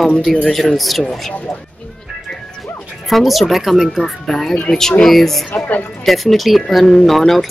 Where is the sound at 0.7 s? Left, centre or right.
Centre.